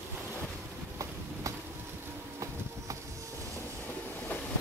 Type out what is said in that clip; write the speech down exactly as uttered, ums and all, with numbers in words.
(no speech)